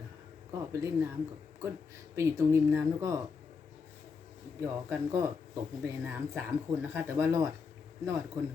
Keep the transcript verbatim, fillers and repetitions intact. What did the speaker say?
ก็ไปเล่นน้ำกับก็ไปอยู่ตรงริมน้ำแล้วก็ หยอกกันก็ตกลงไปในน้ำสามคนนะคะ แต่ว่ารอดรอดคน